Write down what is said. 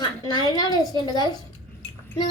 നല്ല ടേസ്റ്റ് ഉണ്ട് ഗൈസ്.